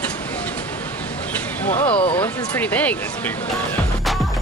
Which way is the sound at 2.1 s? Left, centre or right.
Centre.